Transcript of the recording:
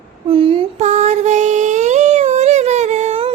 உன் பார்வை.